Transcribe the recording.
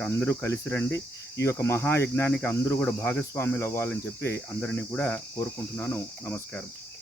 అందరూ కలిసి రండి. ఈ యొక్క మహాయజ్ఞానికి అందరూ కూడా భాగస్వాములు అవ్వాలని చెప్పి అందరినీ కూడా కోరుకుంటున్నాను. నమస్కారం.